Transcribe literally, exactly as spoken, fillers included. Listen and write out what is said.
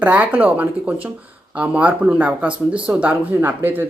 ట్రాక్లో మనకి కొంచెం ఆ, మార్పులు ఉండే అవకాశం ఉంది. సో దాని గురించి నేను అప్డేట్.